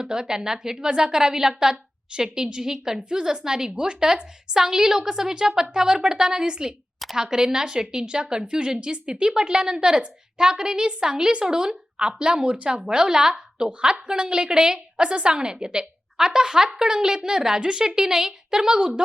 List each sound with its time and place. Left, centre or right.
0.0 s a woman's voice: right
4.5 s a woman's voice: centre; by 11.4 s right
11.4 s a woman's voice: right